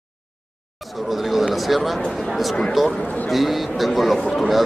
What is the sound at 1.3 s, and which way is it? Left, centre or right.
Speech, centre.